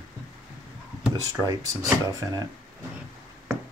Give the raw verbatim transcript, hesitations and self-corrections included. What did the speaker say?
the stripes and stuff in it.